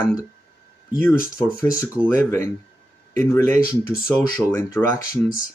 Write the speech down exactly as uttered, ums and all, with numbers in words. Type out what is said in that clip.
And used for physical living in relation to social interactions.